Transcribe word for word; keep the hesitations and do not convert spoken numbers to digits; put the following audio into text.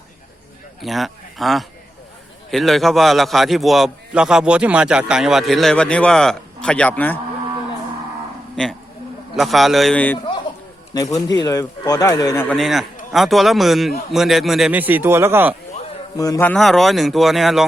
เนี่ยฮะอ่ะ เห็นเลยครับว่าราคาที่วัวราคาวัวที่มาจากต่างจังหวัดเห็นเลยวันนี้ว่าขยับนะ เนี่ย ราคาเลย ในพื้นที่เลยพอได้เลยนะวันนี้นะเอาตัวละหมื่นหมื่นเอ็ดหมื่นเอ็ดมีสี่ตัวแล้วก็ หมื่นพันห้าร้อยหนึ่งตัวเนี่ยลอง